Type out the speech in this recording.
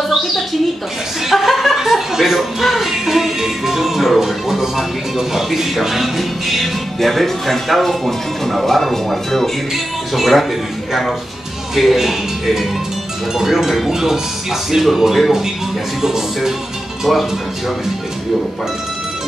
Los ojitos chinitos. Pero este es uno de los recuerdos más lindos artísticamente de haber cantado con Chucho Navarro, con Alfredo Gil, esos grandes mexicanos que recorrieron el mundo haciendo el bolero y haciendo conocer todas sus canciones, el trío Los Panchos.